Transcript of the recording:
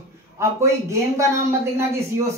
अब कोई गेम का नाम मत लिखना कि CO।